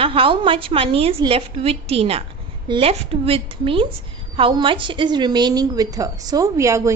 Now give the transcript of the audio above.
How much money is left with Tina? Left with means how much is remaining with her. So we are going